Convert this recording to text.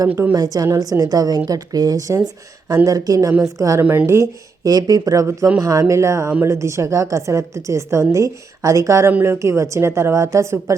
Welcome to my channel Sunitha Venkat Creations. అందరికీ నమస్కారం అండి. ఏపీ ప్రభుత్వం హామీల అమలు దిశగా కసరత్తు చేస్తోంది. అధికారంలోకి వచ్చిన తర్వాత సూపర్.